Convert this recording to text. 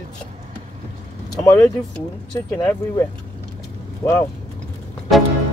I'm already full. Chicken everywhere. Wow.